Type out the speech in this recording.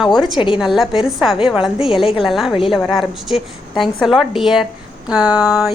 ஒரு செடி நல்லா பெருசாகவே வளர்ந்து இலைகளெல்லாம் வெளியில் வர ஆரம்பிச்சிச்சு. Thanks a lot dear.